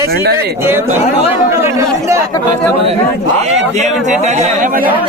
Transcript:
దేవుని.